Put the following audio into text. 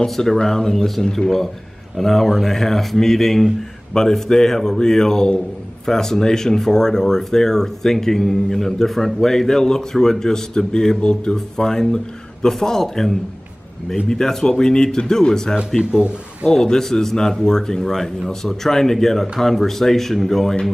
Sit around and listen to an hour and a half meeting, but if they have a real fascination for it, or if they're thinking in a different way, they'll look through it just to be able to find the fault. And maybe that's what we need to do, is have people, oh, this is not working right, you know. So trying to get a conversation going.